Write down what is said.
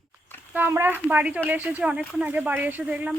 তো আমরা বাড়ি চলে এসেছি অনেকক্ষণ আগে। বাড়ি এসে দেখলাম।